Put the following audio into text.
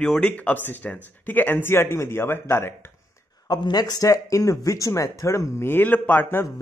Periodic abstinence, ठीक है, NCERT में दिया हुआ है डायरेक्ट। अब नेक्स्ट है, in which method male partner